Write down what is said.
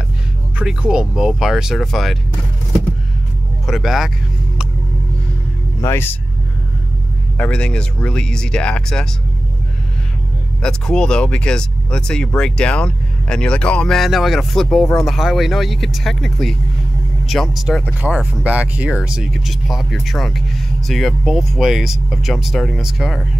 Pretty cool, Mopar certified. Put it back. Nice. Everything is really easy to access. That's cool though, because let's say you break down and you're like, oh man, now I gotta flip over on the highway. No, you could technically jump start the car from back here, so you could just pop your trunk. So you have both ways of jump starting this car.